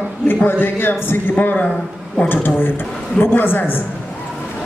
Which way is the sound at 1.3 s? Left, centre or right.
Left.